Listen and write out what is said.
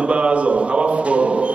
Members of our forum.